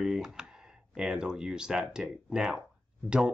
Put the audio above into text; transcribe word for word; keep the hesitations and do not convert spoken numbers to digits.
And they'll use that date. Now, don't